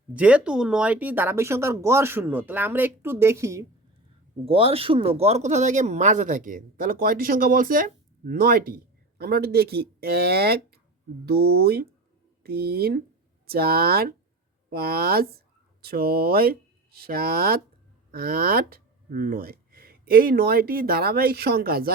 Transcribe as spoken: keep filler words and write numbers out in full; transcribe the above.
যেহেতু নয়টি ধারাবাহিক সংখ্যার গড় শূন্য, তাহলে আমরা একটু দেখি গড় শূন্য, গড় কোথা থাকে? মাঝে থাকে। তাহলে কয়টি সংখ্যা বলছে? নয়টি। আমরা একটু দেখি, এক, দুই, তিন, চার, পাঁচ, ছয়, সাত, আট, নয়। এই নয়টি ধারাবাহিক সংখ্যা যা